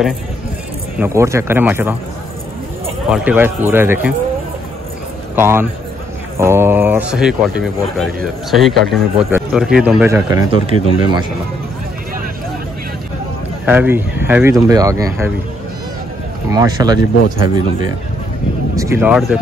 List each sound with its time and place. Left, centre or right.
0.9 s speech: centre
3.1 s speech: centre
5.3 s a man's voice: centre
13.7 s speech: centre
16.4 s speech: centre